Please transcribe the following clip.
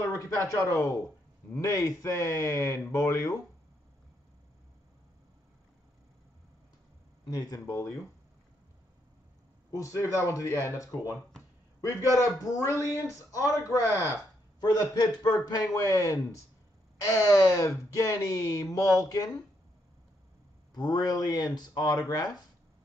Rookie patch auto, Nathan Beaulieu. Nathan Beaulieu. We'll save that one to the end. That's a cool one. We've got a Brilliance autograph for the Pittsburgh Penguins, Evgeny Malkin. Brilliance autograph.